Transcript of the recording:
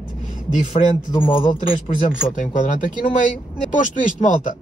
Diferente do Model 3, por exemplo, só tem um quadrante aqui no meio. Posto isto, malta,